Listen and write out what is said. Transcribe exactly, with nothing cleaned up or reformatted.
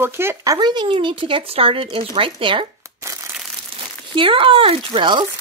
Toolkit. Everything you need to get started is right there. Here are our drills.